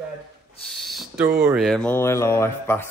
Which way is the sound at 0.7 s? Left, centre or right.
Centre.